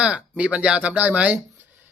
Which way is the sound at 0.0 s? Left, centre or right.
Right.